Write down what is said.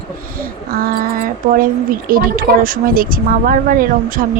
আর পরে আমি এডিট করার সময় দেখছি মা বারবার এরকম সামনে।